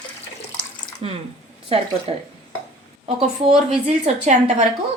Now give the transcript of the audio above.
సరిపోతుంది. ఒక 4 విజిల్స్ వచ్చేంత వరకు.